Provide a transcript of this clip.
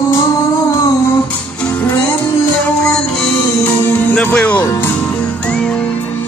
Nü pui o.